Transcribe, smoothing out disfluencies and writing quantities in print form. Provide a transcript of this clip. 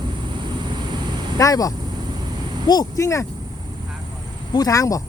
ได้บ่ วู้จริงนะ ปูทางบ่